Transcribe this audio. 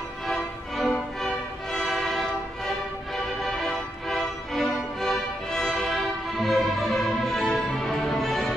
(no speech)